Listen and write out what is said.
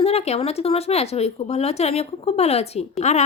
বন্ধুরা, কেমন আছো তোমরা সবাই? আশা করি খুব ভালো আছো। আর আমিও খুব খুব ভালো আছি। আর